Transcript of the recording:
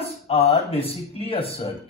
Are basically a circle.